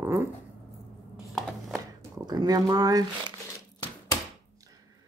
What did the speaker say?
Gucken wir mal.